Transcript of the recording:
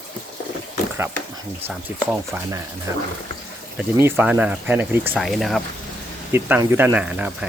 ครับ30 ฟองฝาหน้านะครับ ก็จะมีฝาหน้าแผ่นอะคริลิกใสนะครับ ติดตั้งอยู่ด้านหน้านะครับ